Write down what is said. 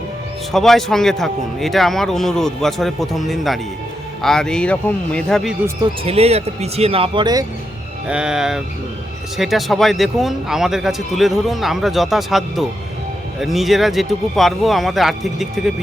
সবাই সঙ্গে থাকুন, এটা আমার অনুরোধ বছরের প্রথম দিন দাঁড়িয়ে। আর এই রকম মেধাবী দুস্থ ছেলে যাতে পিছিয়ে না পড়ে, সেটা সবাই দেখুন, আমাদের কাছে তুলে ধরুন। আমরা যথাসাধ্য নিজেরা যেটুকু পারবো আমাদের আর্থিক দিক থেকে।